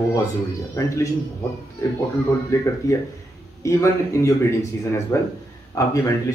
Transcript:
बहुत ज़रूरी है। वेंटिलेशन बहुत important role play करती है, even in your breeding season as well. आपकी वेंटिलेशन।